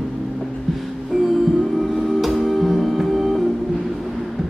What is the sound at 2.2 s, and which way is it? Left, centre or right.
Music, centre.